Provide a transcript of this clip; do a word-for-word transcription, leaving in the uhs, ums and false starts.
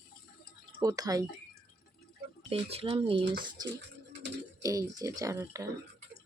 কোথায় পেয়েছিলাম, নিয়ে এসেছি। এই যে চারাটা।